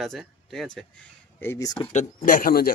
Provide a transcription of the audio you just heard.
আছে, ঠিক আছে, এই বিস্কুটটা দেখানো যাক।